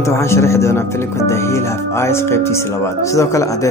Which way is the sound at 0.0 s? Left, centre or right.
Left.